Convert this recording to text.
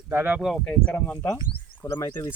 దాదాపుగా ఒక ఎకరం అంతా పొలం అయితే.